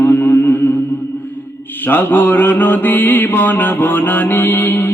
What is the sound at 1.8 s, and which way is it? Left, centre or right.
Mantra, left.